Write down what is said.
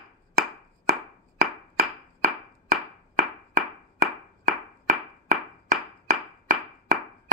(no speech)